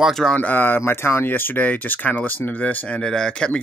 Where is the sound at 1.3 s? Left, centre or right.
Left.